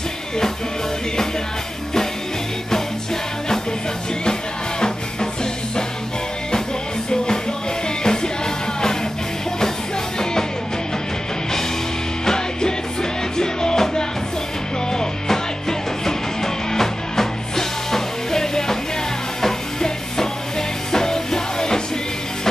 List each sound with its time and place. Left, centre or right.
4.2 s music: left
13.4 s music: left
16.7 s music: centre
20.9 s music: centre